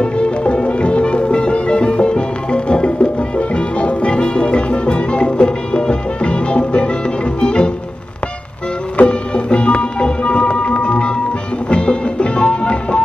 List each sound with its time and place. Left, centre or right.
0.0 s music: left
8.9 s music: left